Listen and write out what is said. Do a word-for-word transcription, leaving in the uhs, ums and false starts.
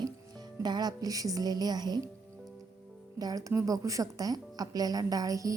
डाळ आपली शिजलेली आहे. डाळ तुम्ही बघू शकताय, आपल्याला डाळ ही.